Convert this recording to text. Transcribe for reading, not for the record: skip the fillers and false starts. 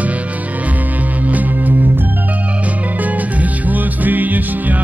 Egy holdfényes nyár.